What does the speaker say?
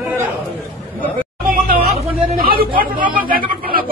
4 కోట్ల రూపాయలు.